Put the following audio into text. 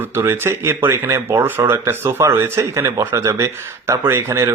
দূরত্ব রয়েছে। এরপর এখানে বড় সড়ো একটা সোফা রয়েছে, এখানে বসা যাবে। তারপরে এখানে।